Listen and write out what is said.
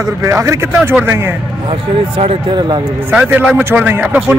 रुपये। आखिरी कितना छोड़ देंगे? आखिरी 13.5 लाख रुपए। 13.5 लाख में छोड़ देंगे। अपना फोन।